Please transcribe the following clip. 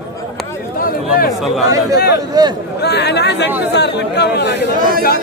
اللهم صل على النبي. أنا عايزك تظهر للكاميرا.